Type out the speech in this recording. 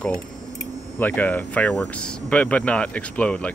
Like a fireworks, but not explode like